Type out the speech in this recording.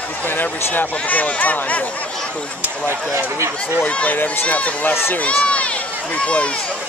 He's playing every snap up until the time. But like the week before, he played every snap for the last series, 3 plays.